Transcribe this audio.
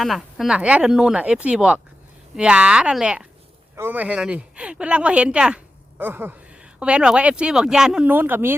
นั่นน่ะนั่นน่ะย่าธนูนน่ะ FC บอกอย่านั่นแหละ โอ้ไม่เห็นอันนี้ เพิ่นลังมาเห็นจ้ะ โอ้ แวนบอกว่า FC บอกย่านุ่นๆกับมี